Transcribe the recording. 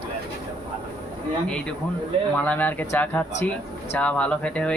এই দেখুন মালামেয়ারকে চা খাচ্ছি, চা ভালো খেতে হয়ে।